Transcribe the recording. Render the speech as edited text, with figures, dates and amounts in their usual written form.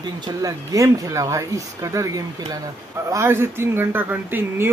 इंशाल्लाह गेम खेला भाई, इस कदर गेम खेला ना, 2.5 से 3 घंटा कंटिन्यू।